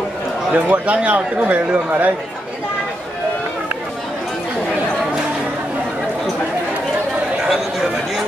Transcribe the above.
Đường quận giáp nhau chứ không phải đường ở đây.